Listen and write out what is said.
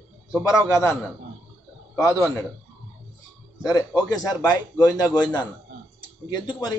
సుబ్బారావు కాదా అన్నాను. కాదు అన్నాడు. సరే okay sir bye, Govinda Govinda అన్న. ఇంకెందుకు మరి?